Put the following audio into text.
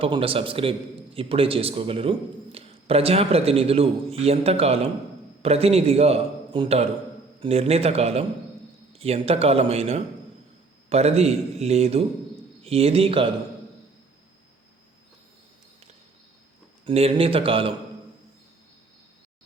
తప్పకుండా సబ్స్క్రైబ్ ఇప్పుడే చేసుకోగలరు. ప్రజాప్రతినిధులు ఎంతకాలం ప్రతినిధిగా ఉంటారు? నిర్ణీత కాలం, ఎంతకాలమైనా, పరిధి లేదు, ఏదీ కాదు. నిర్ణీత కాలం.